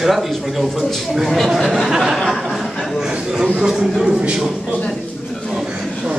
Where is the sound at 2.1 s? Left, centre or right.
Centre.